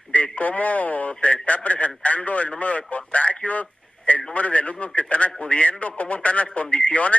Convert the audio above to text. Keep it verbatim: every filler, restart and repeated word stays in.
De cómo se está presentando el número de contagios, el número de alumnos que están acudiendo, cómo están las condiciones.